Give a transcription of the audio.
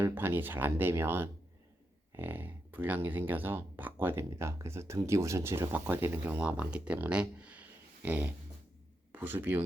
판이 잘 안되면 불량이 생겨서 바꿔야 됩니다. 그래서 등기부 전체를 바꿔야 되는 경우가 많기 때문에 보수 비용.